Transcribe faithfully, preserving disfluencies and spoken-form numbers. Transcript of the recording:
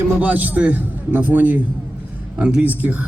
Бачити на фоні англійських.